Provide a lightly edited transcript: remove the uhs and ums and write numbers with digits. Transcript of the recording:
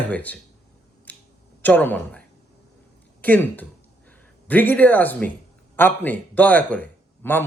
হয়েছে, চরম অন্যায়। কিন্তু ব্রিগেডিয়ার আজমি, আপনি দয়া করে।